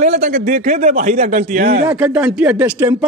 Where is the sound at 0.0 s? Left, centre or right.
Right.